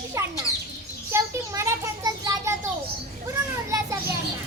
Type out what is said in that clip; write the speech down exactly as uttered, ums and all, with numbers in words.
ब्रिटिशांना. शेवटी मराठ्यांचाच राजा तो पुरून उरला सगळ्यांना.